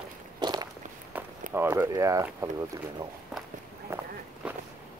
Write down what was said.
Oh, I bet, yeah, probably let the granola. Why not?